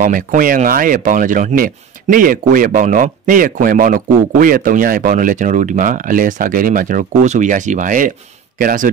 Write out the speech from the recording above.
ပေါင်းမယ်။ခွန်ရဲ့5ရဲ့ပေါင်းလဲကျွန်တော်2 2ရဲ့9ရဲ့ပေါင်းတော့2ရဲ့ခွန်ရဲ့ပေါင်းတော့9 9ရဲ့3ရဲ့ပေါင်းတော့လဲကျွန်တော်တို့ဒီမှာအလဲစာကယ်လေးမှာကျွန်တော်တို့9ဆိုပြီးရရှိပါရဲ့။ကဲဒါဆို